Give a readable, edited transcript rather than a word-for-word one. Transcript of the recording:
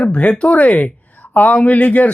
ভেতরে আওয়ামী লীগের।